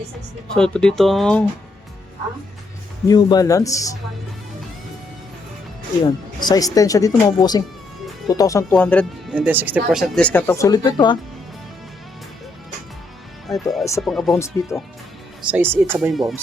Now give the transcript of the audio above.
So ito dito New Balance. Ayan. Size 10 siya dito, mga bossing. 2,200 and then 60% discount off. Sulit pa ito ha. Ah, ito, isa pang bounce dito. Size 8 sa bounce.